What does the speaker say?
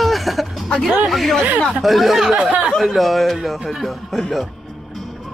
Aginaw, aginaw na. Hello, hello, hello, hello, hello, hello.